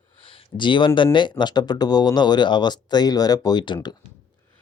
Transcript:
ജീവൻ തന്നെ നഷ്ടപ്പെട്ടു പോകുന്ന ഒരു അവസ്ഥയിൽ വരെ പോയിട്ടുണ്ട്.